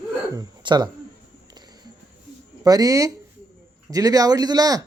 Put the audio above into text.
चला परी, जिलेबी आवडली तुला?